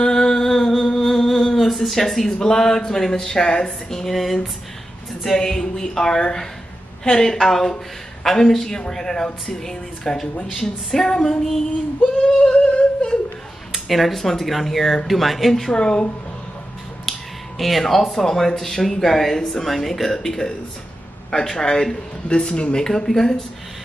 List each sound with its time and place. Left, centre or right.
0.0 s a sound: centre
1.9 s speech: centre
12.2 s speech: centre
12.5 s a sound: left
13.8 s speech: centre
15.7 s speech: left
17.6 s speech: centre
21.5 s speech: centre
22.8 s speech: centre